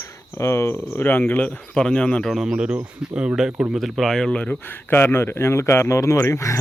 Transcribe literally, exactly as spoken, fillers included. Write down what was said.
ആ, ഒരു അങ്കിള് പറഞ്ഞു തന്നിട്ടാണ്. നമ്മുടെ ഒരു ഇവിടെ കുടുംബത്തിൽ പ്രായമുള്ളൊരു കാരണവർ, ഞങ്ങൾ കാരണവർ എന്ന് പറയും.